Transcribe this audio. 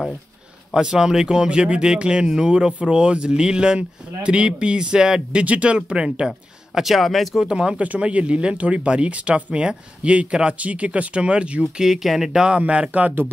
अस्सलाम वालेकुम। ये भी देख लें, नूर अफरोज़ लीलन 3 पीस है, डिजिटल प्रिंट है। अच्छा, मैं इसको तमाम कस्टमर, ये लीलन थोड़ी बारीक स्टफ में है, ये कराची के customer, UK, Canada, America, Dubai.